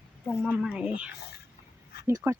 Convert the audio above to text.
ลงมาใหม่ นี่ก็